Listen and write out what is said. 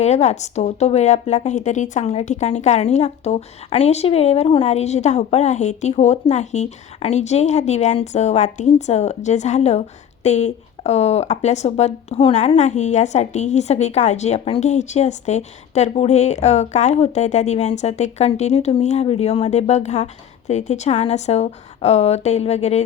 वेळ वाचतो, तो वेळ आपला काहीतरी चांगल्या ठिकाणी कारणी लागतो आणि अशी वेळेवर होणारी जी धावपळ आहे ती होत नाही. आणि जे ह्या दिव्यांचं वातींचं जे झालं ते आपल्यासोबत होणार नाही, यासाठी ही सगळी काळजी आपण घ्यायची असते. तर पुढे काय होतं आहे त्या दिव्यांचं ते कंटिन्यू तुम्ही ह्या व्हिडिओमध्ये बघा. तर इथे छान असं तेल वगैरे.